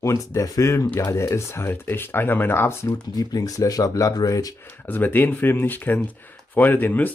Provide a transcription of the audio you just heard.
Und der Film, ja, der ist halt echt einer meiner absoluten Lieblings-Slasher, Blood Rage. Also wer den Film nicht kennt, Freunde, den müsst